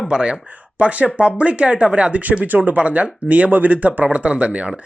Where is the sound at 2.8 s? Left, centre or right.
Right.